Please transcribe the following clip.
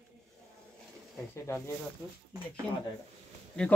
कैसे डालिएगा उसमें? देखिए। आ जाएगा।